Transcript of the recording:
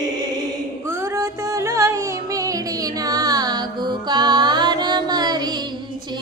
గురుతులో ఇమిడిన గుకారమరించి.